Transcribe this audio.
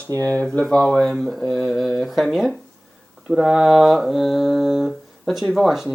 Wlewałem chemię, która... Znaczy właśnie,